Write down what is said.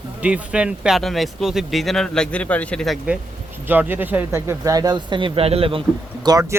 Different pattern, exclusive designer luxury party sari থাকবে, জর্জেটের শাড়ি থাকবে, bridal, semi bridal এবং গর্জিয়াস।